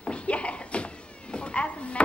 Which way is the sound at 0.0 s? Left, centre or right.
Left.